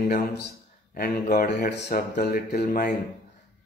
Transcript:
Kingdoms and Godheads of the Little Mind.